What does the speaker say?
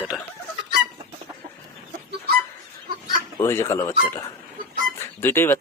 ওই যে কালো বাচ্চাটা, দুইটাই।